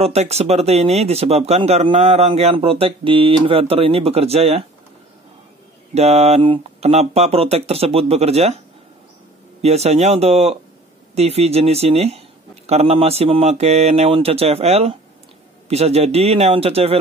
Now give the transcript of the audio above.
Protect seperti ini disebabkan karena rangkaian protect di inverter ini bekerja ya. Dan kenapa protect tersebut bekerja? Biasanya untuk TV jenis ini, karena masih memakai neon CCFL, bisa jadi neon CCFL